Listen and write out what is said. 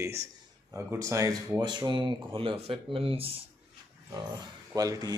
A good size washroom, Kohler fitments, quality